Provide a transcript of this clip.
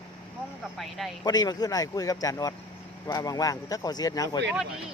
งงกับไปได้ พอดีมาขึ้นไอ้คุยกับจานออดว่าว่างๆกูจะขอเสียหยังข่อย โอ้ดี